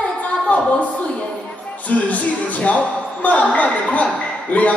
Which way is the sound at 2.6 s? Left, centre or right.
Left.